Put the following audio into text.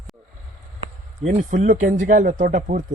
ಏನು ಫುಲ್ಲು ಕೆಂಜಿಗಾಯಿ ಅಲ್ವಾ ತೋಟ ಪೂರ್ತಿ.